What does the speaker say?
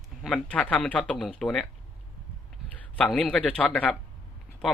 ถ้ามันช็อตตรงหนึ่งตัวเนี้ย ฝั่งนี้มันก็จะช็อตนะครับ